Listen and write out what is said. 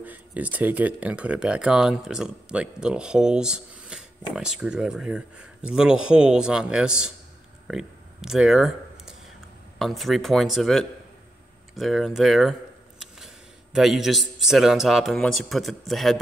is take it and put it back on. There's like little holes. Get my screwdriver here. There's little holes on this, right there, on 3 points of it, there and there, that you just set it on top, and once you put the head